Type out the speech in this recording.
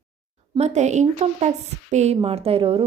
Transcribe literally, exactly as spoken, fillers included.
ಮತ್ತು income tax pay ಮಾಡ್ತಾ ಇರೋರು.